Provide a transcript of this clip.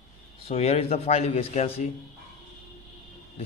So here is the file, you guys can see.